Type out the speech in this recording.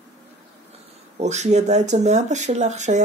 או שהיא ידעה את זה מאבא שלך שהיה.